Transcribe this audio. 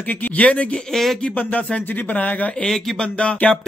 कि ये नहीं कि एक ही बंदा सेंचुरी बनाएगा, एक ही बंदा कैप्टन।